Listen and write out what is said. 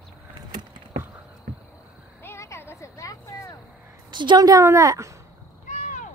Man, I gotta go to the bathroom. Just jump down on that. No.